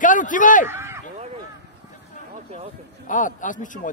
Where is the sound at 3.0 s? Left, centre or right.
Left.